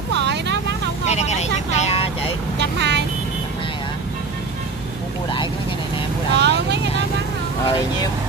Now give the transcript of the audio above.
Đúng rồi, nó bán đâu ngon. Cái này nhiêu cây chị? 120. 120 hả? Mua đại cái này nè, mua đại. Ờ, mấy cái đó bán không? Nhiêu?